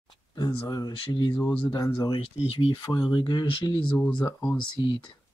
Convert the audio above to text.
Bis eure Chili-Soße dann so richtig wie feurige Chili-Soße aussieht.